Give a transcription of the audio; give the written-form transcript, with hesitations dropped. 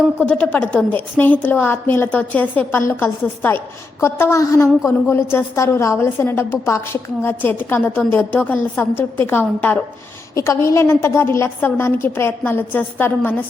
కుదుట పడుతుంది. స్నేహితులు, ఆత్మీయులతో చేసే పనులు కలిసొస్తాయి. కొత్త వాహనం కొనుగోలు చేస్తారు. రావలసిన డబ్బు పాక్షికంగా చేతికి అందుతుంది. ఉద్యోగంలో సంతృప్తిగా ఉంటారు. ఇక వీలైనంతగా రిలాక్స్ అవ్వడానికి ప్రయత్నాలు చేస్తారు. మనసు.